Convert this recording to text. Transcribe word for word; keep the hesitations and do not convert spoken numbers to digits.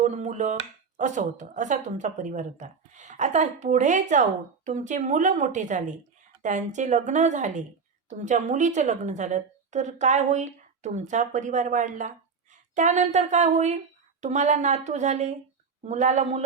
दोन मुलं असं होतं. असा तुमचा परिवार होता. आता पुढे जाऊन तुमचे मुलं मोठे झाले, त्यांचे लग्न झाले, तुमच्या मुलीचं लग्न झालं, तर काय होईल? तुमचा परिवार वाढला. त्यानंतर काय होईल? तुम्हाला नातू झाले, मुलाला मुलं.